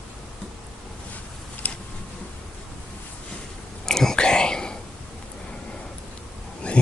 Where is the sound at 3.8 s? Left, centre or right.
Centre.